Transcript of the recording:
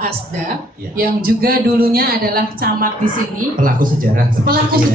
Asda, yang juga dulunya adalah camat di sini. Pelaku sejarah. Pelaku.